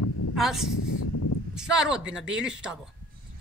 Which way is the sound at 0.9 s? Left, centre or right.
Left.